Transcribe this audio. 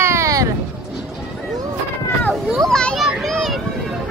Wow,